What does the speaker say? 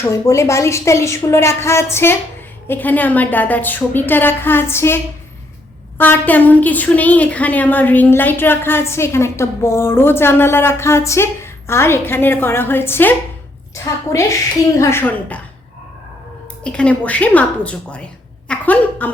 বলে বালিশ টালিশগুলো রাখা আছে। এখানে আমার দাদার ছবিটা রাখা আছে, আর তেমন কিছু নেই। এখানে আমার রিং লাইট রাখা আছে, এখানে একটা বড় জানালা রাখা আছে, আর এখানে করা হয়েছে ঠাকুরের সিংহাসনটা, এখানে বসে মা পুজো করে। এখন।